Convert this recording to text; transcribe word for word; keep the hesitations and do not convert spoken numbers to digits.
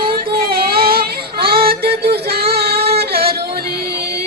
तो हात तुझा धरुनी.